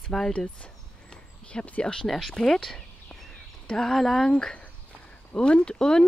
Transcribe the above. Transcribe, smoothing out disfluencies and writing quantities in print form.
Waldes. Ich habe sie auch schon erspäht. Da lang. Und.